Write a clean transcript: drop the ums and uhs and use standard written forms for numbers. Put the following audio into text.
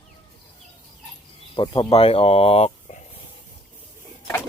ปลดผ้าใบออก